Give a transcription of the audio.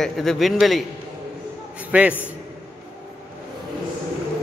இது விண்வெளி ஸ்பேஸ்.